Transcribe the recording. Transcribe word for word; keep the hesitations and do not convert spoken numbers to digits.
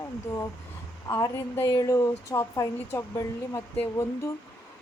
ಒಂದು ಆರರಿಂದ ಏಳು chop finally chop ಬೆಳ್ಳುಳ್ಳಿ ಮತ್ತು ಒಂದು.